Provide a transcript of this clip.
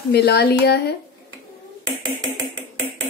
मिला लिया है।